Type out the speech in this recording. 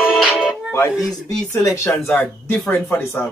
Why these beat selections are different for this album.